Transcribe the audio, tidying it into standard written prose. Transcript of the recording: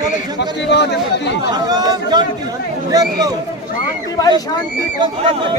पक्की बात है, पक्की। शांति, देख लो। शांति भाई, शांति।